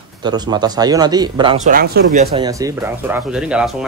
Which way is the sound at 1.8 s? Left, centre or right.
Right.